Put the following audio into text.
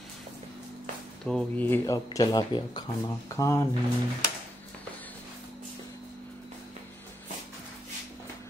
तो ये अब चला गया खाना खाने।